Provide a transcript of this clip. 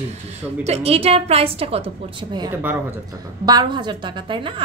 তো এটার প্রাইসটা কত পড়ছে ভাইয়া? এটা 12,000 টাকা। 12,000 টাকা, তাই না?